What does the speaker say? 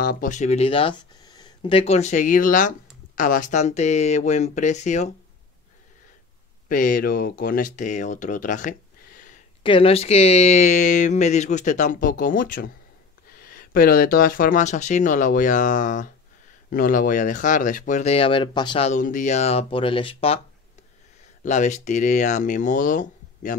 Posibilidad de conseguirla a bastante buen precio, pero con este otro traje, que no es que me disguste tampoco mucho, pero de todas formas así no la voy a dejar. Después de haber pasado un día por el spa, la vestiré a mi modo.